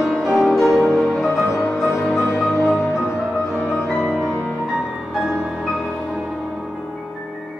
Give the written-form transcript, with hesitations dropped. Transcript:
(no speech)